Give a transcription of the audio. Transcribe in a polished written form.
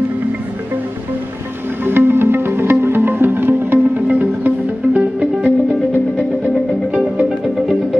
(no speech)